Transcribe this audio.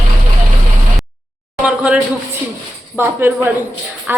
আমার ঘরে ঢুকছি, বাপের বাড়ি।